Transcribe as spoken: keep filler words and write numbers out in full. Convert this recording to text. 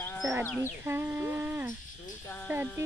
สวัสดีค่ะ สวัสดี